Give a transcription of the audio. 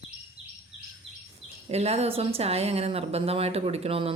എല്ലാ ദിവസവും ചായ അങ്ങനെ നിർബന്ധമായിട്ട് കുടിക്കണമെന്നൊന്നും.